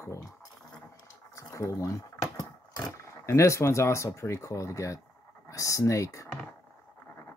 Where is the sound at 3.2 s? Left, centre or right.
Left.